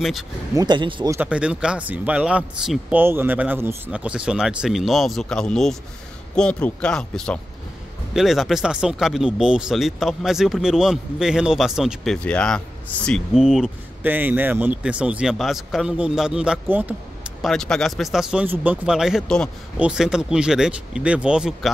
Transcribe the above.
Muita gente hoje está perdendo carro assim, vai lá, se empolga, né? Vai na concessionária de seminovos, o carro novo, compra o carro, pessoal. Beleza, a prestação cabe no bolso ali e tal, mas aí o primeiro ano vem renovação de IPVA, seguro, tem, né, manutençãozinha básica, o cara não dá conta, para de pagar as prestações, o banco vai lá e retoma, ou senta com o gerente e devolve o carro.